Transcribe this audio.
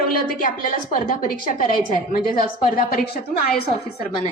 ठरवलं होतं की आपल्याला स्पर्धा परीक्षा करायच्या आहे, म्हणजे स्पर्धा परीक्षेतून IAS officer बनायचं.